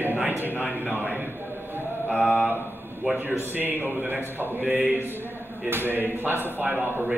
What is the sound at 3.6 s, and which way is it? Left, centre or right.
Speech, right.